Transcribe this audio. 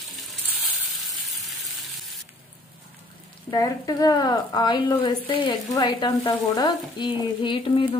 డైరెక్ట్గా ఆయిల్లో వేస్తే ఎగ్ వైట్ అంతా కూడా ఈ హీట్ మీద.